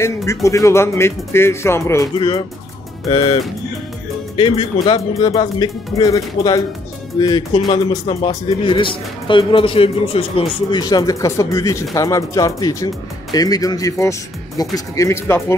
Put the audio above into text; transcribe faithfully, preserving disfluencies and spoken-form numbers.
En büyük modeli olan MateBook D şu an burada duruyor. Ee, en büyük model. Burada da biraz MacBook Pro'ya rakip model e, konumlandırmasından bahsedebiliriz. Tabi burada şöyle bir durum söz konusu. Bu işlemde kasa büyüdüğü için, termal bütçe arttığı için Nvidia'nın GeForce dokuz yüz kırk M X platformu.